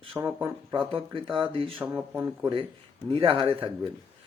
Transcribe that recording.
সমাপন করে নিরাহারে থাকবেন।